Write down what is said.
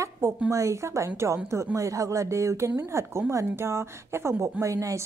Bột mì, các bạn trộn bột mì thật là đều trên miếng thịt của mình cho cái phần bột mì này.